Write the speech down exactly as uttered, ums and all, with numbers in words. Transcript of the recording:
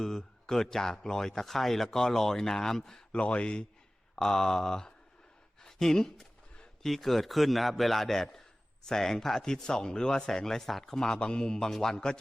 เกิดจากรอยตะไคร่แล้วก็รอยน้ำรอย เออ หิน ที่เกิดขึ้นนะครับ เวลาแดดแสงพระอาทิตย์ส่อง หรือว่าแสงไรสาดเข้ามาบางมุมบางวันก็จะ